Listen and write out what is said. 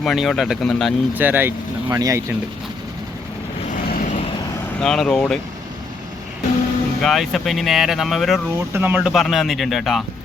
മണിയോട് അടുക്കുന്നുണ്ട്. 5:30 മണിയായിട്ടുണ്ട്. ഇതാണ് road guys. അപ്പം ഇനി നേരെ നമ്മ ഇവരെ റൂട്ട് നമ്മളോട് പറഞ്ഞു തന്നിട്ടുണ്ട് കേട്ടോ.